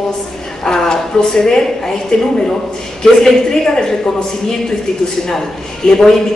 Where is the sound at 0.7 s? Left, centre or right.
Centre.